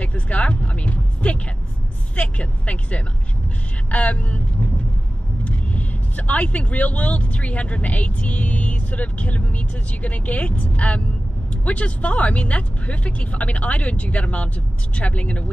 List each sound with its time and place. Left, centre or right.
0.0 s music: left
2.1 s vehicle: left
5.4 s speech: left